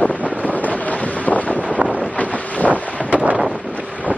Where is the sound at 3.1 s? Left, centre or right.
Right.